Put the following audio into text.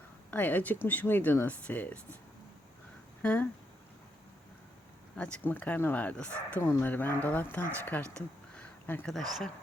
Ay acıkmış mıydınız siz? Ha? Açık makarna vardı. Isıttım onları ben. Dolaptan çıkarttım. Arkadaşlar.